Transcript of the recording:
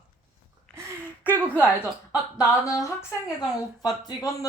그리고 그거 알죠? 아, 나는 학생회장 오빠 찍었는데.